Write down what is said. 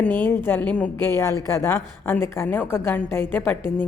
నీళ్ళు చల్లి ముగ్గేయాలి కదా, అందుకనే ఒక గంట అయితే పట్టింది.